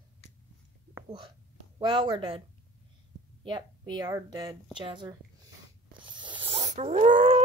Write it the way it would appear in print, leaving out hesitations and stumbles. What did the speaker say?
Well, we're dead. Yep, we are dead, Jazzer.